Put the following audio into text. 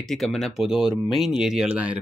IT company பொதுவாக ஒரு main ஏரியாவில் தான்.